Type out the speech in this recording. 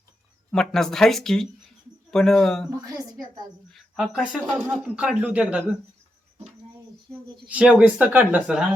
मटणाचं आहेच की, पण हा कशाच अजून आपण काढलं होतं एकदा ग? शेवगेच तर काढलं असेल हा.